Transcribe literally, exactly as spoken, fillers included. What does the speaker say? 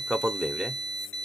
Kapalı devre.